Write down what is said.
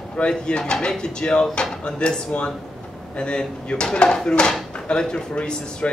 Right here, you make a gel on this one, and then you put it through electrophoresis right.